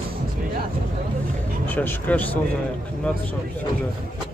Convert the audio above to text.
Чашкаш соза, қиматашам соза.